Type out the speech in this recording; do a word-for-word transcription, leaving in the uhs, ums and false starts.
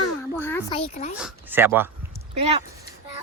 บ่หาใส่ก็ได้ แซ่บบ่ แล้ว.